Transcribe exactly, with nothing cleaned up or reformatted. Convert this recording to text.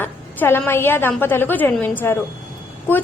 చలమయ్య దంపతులకు జన్మించారు.